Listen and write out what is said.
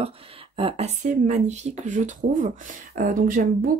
Assez magnifique je trouve. Donc j'aime beaucoup.